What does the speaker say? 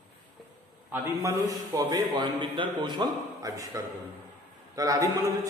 আদিম মানুষ কবে বয়নবিদ্যার কৌশল আবিষ্কার করল? তাহলে আদিম মানুষ।